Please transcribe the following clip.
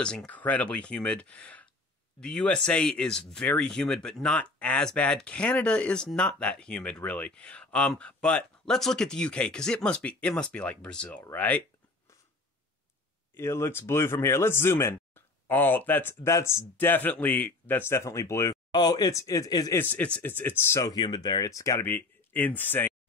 Is incredibly humid. The USA is very humid, but not as bad. Canada is not that humid, really. But let's look at the UK, because it must be like Brazil, right? It looks blue from here. Let's zoom in. Oh, that's definitely blue. Oh, it's so humid there. It's got to be insane.